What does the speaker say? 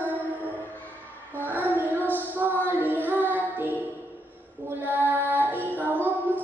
Wa amilus solihati ulaika hum.